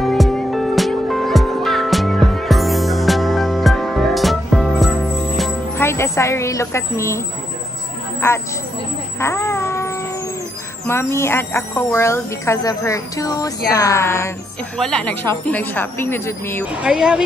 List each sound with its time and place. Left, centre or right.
0.0 s music: centre
5.4 s speech: centre
9.2 s a sound: centre
10.9 s a woman's voice: centre